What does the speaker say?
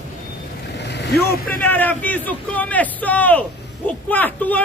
E o primeiro aviso começou! O quarto